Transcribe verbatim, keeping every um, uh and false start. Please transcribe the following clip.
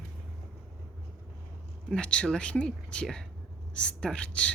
Наче лахміття старче.